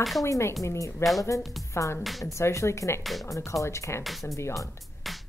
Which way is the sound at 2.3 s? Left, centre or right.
Left.